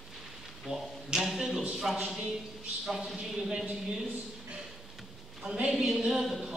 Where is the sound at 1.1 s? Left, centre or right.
Centre.